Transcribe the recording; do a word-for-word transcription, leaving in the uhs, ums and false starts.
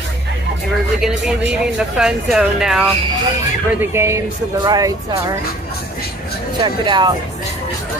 And we're gonna be leaving the fun zone now, where the games and the rides are. Check it out.